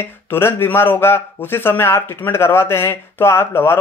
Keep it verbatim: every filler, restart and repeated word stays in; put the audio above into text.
तुरंत बीमार होगा उसी समय आप ट्रीटमेंट करवाते हैं तो आप लवारो।